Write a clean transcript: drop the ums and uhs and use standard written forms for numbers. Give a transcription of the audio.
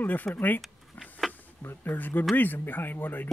Differently, but there's a good reason behind what I do.